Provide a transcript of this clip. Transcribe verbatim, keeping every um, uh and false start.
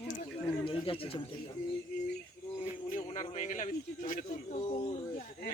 হুম, এই গাছের ছবিটা। উনি ওনার হয়ে গেলে আমি ছবিটা তুলবো।